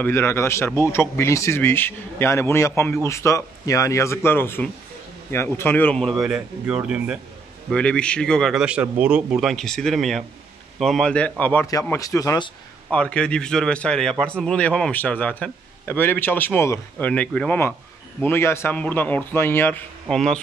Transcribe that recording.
Bilir arkadaşlar. Bu çok bilinçsiz bir iş. Yani bunu yapan bir usta, yani yazıklar olsun. Yani utanıyorum bunu böyle gördüğümde. Böyle bir işçilik yok arkadaşlar. Boru buradan kesilir mi ya? Normalde abartı yapmak istiyorsanız arkaya difüzör vesaire yaparsınız. Bunu da yapamamışlar zaten. Ya böyle bir çalışma olur. Örnek veriyorum ama bunu gel sen buradan ortadan yar. Ondan